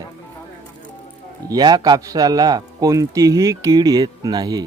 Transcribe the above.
या कापसाला कोणतीही कीड येत नाही.